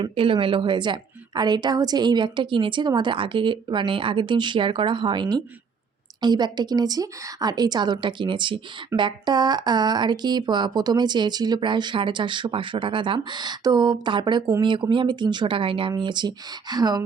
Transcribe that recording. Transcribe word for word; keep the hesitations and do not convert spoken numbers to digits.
এলোমেলো হয়ে যায়। আর এটা হচ্ছে এই ব্যাগটা কিনেছি, তোমাদের আগে মানে আগের দিন শেয়ার করা হয়নি। এই ব্যাগটা কিনেছি আর এই চাদরটা কিনেছি। ব্যাগটা আর কি প্রথমে চেয়েছিল প্রায় সাড়ে চারশো পাঁচশো টাকা দাম, তো তারপরে কমিয়ে কমিয়ে আমি তিনশো টাকায় নামিয়েছি।